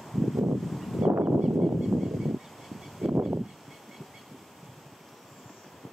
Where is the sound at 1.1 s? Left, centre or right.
Right.